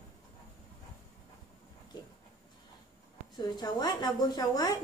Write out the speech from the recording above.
Okey. So cawat, labuh cawat.